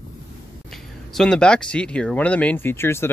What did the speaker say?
So in the back seat here, one of the main features that